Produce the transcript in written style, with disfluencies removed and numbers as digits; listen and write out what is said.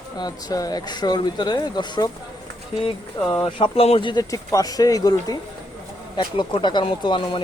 আচ্ছা, 100-র ভিতরে। দর্শক, ঠিক শাপলা মসজিদের ঠিক পাশে এই গরুটি 1 লক্ষ টাকার মতো আনুমানিক।